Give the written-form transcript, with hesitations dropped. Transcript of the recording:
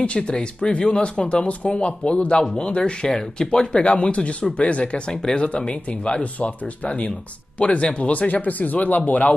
23 Preview, nós contamos com o apoio da Wondershare. O que pode pegar muito de surpresa é que essa empresa também tem vários softwares para Linux. Por exemplo, você já precisou elaborar